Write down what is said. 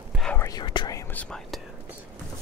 Power your dreams, my dudes.